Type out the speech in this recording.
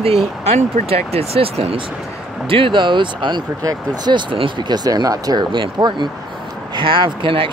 The unprotected systems, do those unprotected systems, because they're not terribly important, have